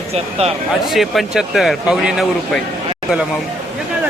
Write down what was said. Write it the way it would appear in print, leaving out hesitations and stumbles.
875, 8.75 रुपये. चला माऊली.